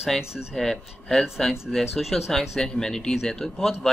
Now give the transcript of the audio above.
Sciences है, health sciences है, social science है, ह्यूमैनिटीज़ है। तो बहुत।